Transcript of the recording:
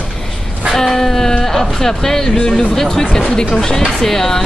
Après, le vrai truc qui a tout déclenché, c'est